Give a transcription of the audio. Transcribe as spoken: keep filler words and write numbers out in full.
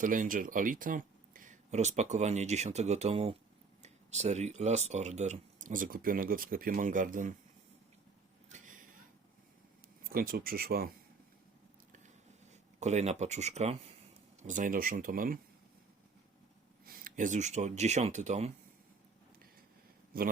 Angel Alita, rozpakowanie dziesiątego tomu serii Last Order zakupionego w sklepie Mangarden. W końcu przyszła kolejna paczuszka z najnowszym tomem. Jest już to dziesiąty tom.